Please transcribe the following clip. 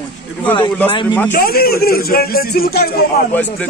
Even though we lost three matches, our boys played.